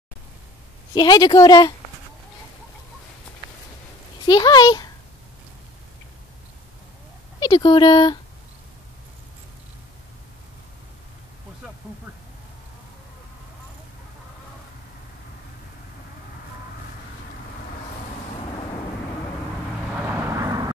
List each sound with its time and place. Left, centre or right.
0.9 s speech: centre
4.3 s speech: centre
7.3 s speech: centre
18.4 s vehicle: left
20.1 s vehicle: centre